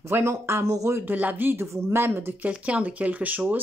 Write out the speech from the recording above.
Vraiment amoureux de la vie, de vous-même, de quelqu'un, de quelque chose.